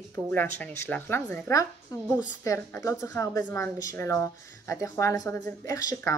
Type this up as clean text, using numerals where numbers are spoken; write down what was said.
פעולה שאני אשלח לך, זה נקרא בוסטר, את לא צריכה הרבה זמן בשבילו, את יכולה לעשות את זה איך שקמת.